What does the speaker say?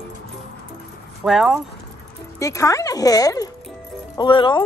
Well, you kind of hid a little.